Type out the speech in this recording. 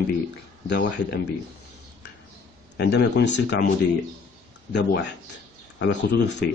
أمبير، ده 1 أمبير. عندما يكون السلك عموديا ده بواحد على خطوط الفيض.